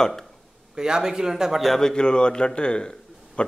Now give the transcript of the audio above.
ఒక 50 కిలోలు అంటే 50 కిలోలు వడ్లు అంటే.